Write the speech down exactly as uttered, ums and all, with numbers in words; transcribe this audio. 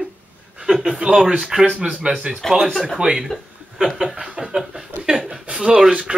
Flora's Christmas message. Bollocks the Queen. Flora's.